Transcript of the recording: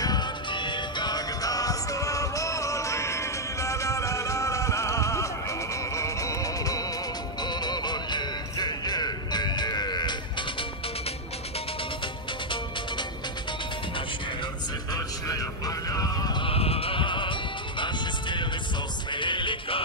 Никогда с головой. Ла-ла-ла-ла-ла-ла. Начнется цветочная поляна, наши стены сосны.